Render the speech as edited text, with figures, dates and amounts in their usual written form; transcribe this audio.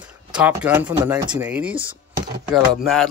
Top Gun from the 1980s. We got a Mad